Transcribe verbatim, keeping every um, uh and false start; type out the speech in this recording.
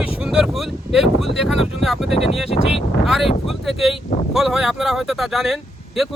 সুন্দর ফুল, এই ফুল দেখানোর জন্য আপনাদেরকে নিয়ে এসেছি। আর এই ফুল থেকেই ফল হয়, আপনারা হয়তো তা জানেন। দেখুন।